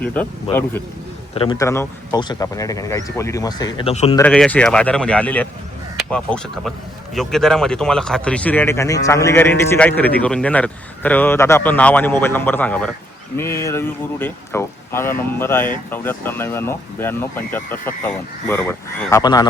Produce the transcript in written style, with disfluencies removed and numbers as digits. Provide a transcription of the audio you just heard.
Litre काढू शकतो. तर मित्रांनो, पाहू शकता आपण या ठिकाणी गायची क्वालिटी मस्त आहे, एकदम सुंदर गाई अशी या बाजारामध्ये आलेली आहेत. पाहू शकता आपण, योग्य दरामध्ये तुम्हाला खात्रीशीर या ठिकाणी चांगली गॅरंटीची गाय खरेदी करून देणार आहेत. तर दादा, आपलं नाव आणि मोबाईल नंबर सांगा बरं. मी रवी बुरुडे. माझा नंबर आहे 7499927557. बरोबर. आपण हा.